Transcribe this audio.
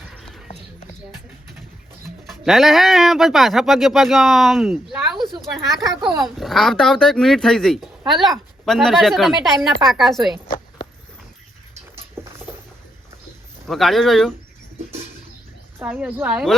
લે લે, હે પછી પાછા પગે પગે આમ. લાવું છું પણ હા ખા કહું આમ. આવતા આવતા એક મિનિટ થઈ જઈ. હલો. ખબર છે 15 સેકન્ડ. તમે ટાઈમના પાકા છો એ. ગાડીઓ જોયો. કાળી હજુ આવે.